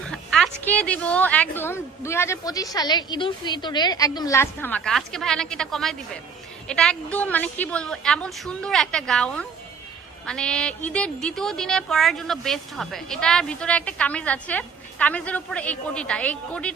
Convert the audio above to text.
আজকে দিব একদম 2025 সালের ঈদুল ফিতরের একদম লাস্ট ধামাকা। আজকে ভাইয়া নাকি এটা কমাই দিবে। এটা একদম মানে কি বলবো, এমন সুন্দর একটা গাউন, মানে ঈদের দ্বিতীয় দিনে পরার জন্য বেস্ট হবে। এটার ভিতরে একটা কামিজ আছে, কামিজের উপরে এই কোটিটা।